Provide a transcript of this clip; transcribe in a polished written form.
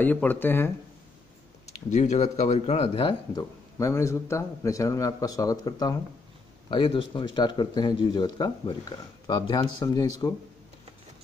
आइए पढ़ते हैं जीव जगत का वर्गीकरण अध्याय 2। मैं मनीष गुप्ता अपने चैनल में आपका स्वागत करता हूं। आइए दोस्तों स्टार्ट करते हैं जीव जगत का वर्गीकरण। तो आप ध्यान से समझें इसको।